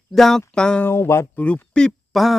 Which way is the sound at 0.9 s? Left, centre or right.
Left.